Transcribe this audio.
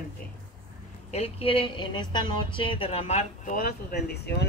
Él quiere en esta noche derramar todas sus bendiciones.